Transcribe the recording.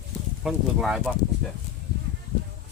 เพิ่นถือหลายบ่เจ้